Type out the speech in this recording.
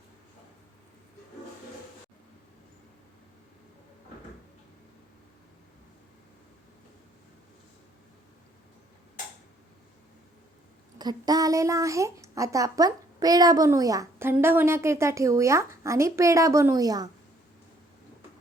घट्ट आलेला आहे. आता आपण पेढा बनवूया. थंड होण्याकरिता ठेवूया आणि पेढा बनवूया.